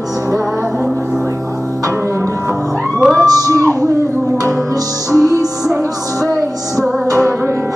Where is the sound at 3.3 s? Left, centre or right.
Right.